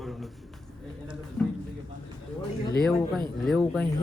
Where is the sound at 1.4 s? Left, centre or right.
Centre.